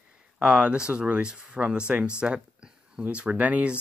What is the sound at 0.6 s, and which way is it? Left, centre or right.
Speech, right.